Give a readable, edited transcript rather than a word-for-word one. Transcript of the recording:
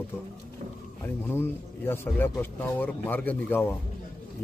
होतं आणि म्हणून या सगळ्या प्रश्नावर मार्ग निघावा.